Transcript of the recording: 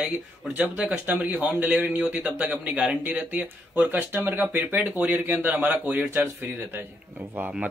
और जब तक कस्टमर की होम डिलीवरी नहीं होती तब तक अपनी गारंटी रहती है, और कस्टमर का प्रीपेड कोरियर के अंदर हमारा courier charge free रहता है जी। वाह।